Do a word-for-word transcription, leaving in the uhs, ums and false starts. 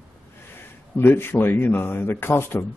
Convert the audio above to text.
Literally, you know, the cost of